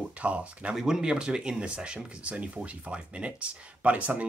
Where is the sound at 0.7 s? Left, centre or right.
Centre.